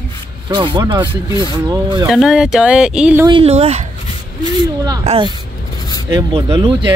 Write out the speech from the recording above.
Cho món nào xin chữ hàng ô. Cho nó cho ít lúa ít lúa. Ờ. Em muốn đó lúa.